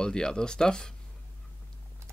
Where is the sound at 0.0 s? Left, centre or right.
Centre.